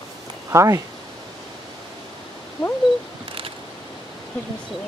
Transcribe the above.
Hi. Morning.